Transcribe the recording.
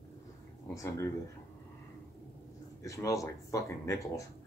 I'm gonna do this. It smells like fucking nickels.